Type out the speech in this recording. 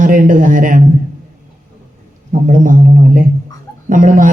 മാറേണ്ടത് ആരാണ്? നമ്മൾ മാറണം അല്ലേ? നമ്മൾ.